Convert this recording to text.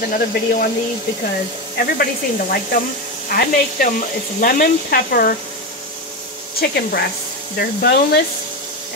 Another video on these because everybody seemed to like them. I make them, it's lemon pepper chicken breasts. They're boneless.